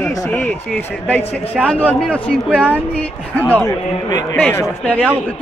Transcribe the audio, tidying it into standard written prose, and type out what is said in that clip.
Sì, dai, se hanno almeno 5 anni, no. Beh, speriamo che